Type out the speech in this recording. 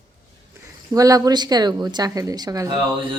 গলা পরিষ্কার হবো চা খেলে সকালে। হ্যাঁ, ওই।